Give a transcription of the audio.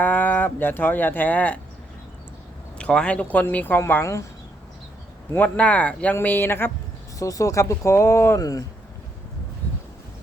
บ อย่าท้ออย่าแท้ ขอให้ทุกคนมีความหวัง งวดหน้ายังมีนะครับ สู้ๆครับทุกคน